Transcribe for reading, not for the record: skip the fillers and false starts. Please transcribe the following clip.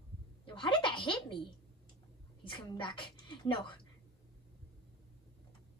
Yo, how did that hit me? He's coming back. No.